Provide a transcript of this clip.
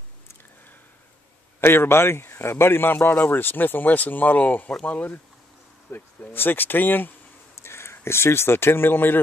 Hey everybody, a buddy of mine brought over his Smith & Wesson model, what model is it? 610. 610. It shoots the 10 millimeter.